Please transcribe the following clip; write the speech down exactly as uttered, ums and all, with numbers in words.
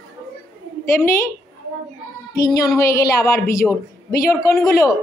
তেমনি তিনজন হয়ে গেলে আবার বিজোড়। বিজোড় কোনগুলো?